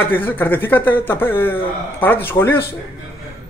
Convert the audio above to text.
Κρατηθήκατε παρά τις δυσκολίες.